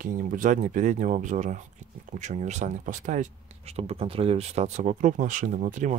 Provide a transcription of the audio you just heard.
Какие-нибудь задние, переднего обзора, кучу универсальных поставить, чтобы контролировать ситуацию вокруг машины, внутри.